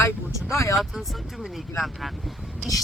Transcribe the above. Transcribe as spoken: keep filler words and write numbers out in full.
Yay burcunda hayatınızın tümünü ilgilendiren iş.